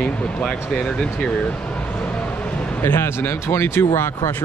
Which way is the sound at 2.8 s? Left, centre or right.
Left.